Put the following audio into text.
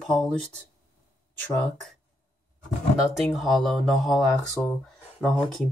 Polished truck. Nothing hollow, no hollow axle, no hollow.